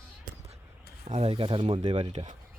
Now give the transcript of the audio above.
2.5 কাঠার মধ্যে বাড়িটা।